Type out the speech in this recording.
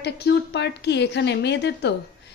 একটা cute part কি এখানে মেয়েদের তো।